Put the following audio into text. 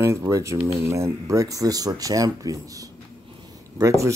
Regimen, man. Breakfast for champions. Breakfast.